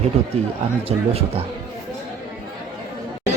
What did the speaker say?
भेट होती आणि जल्लोष होता.